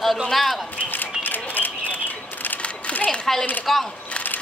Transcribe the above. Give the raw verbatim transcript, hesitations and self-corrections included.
เออดูหน้าก่อน ไม่เห็นใครเลยมีแต่กล้อง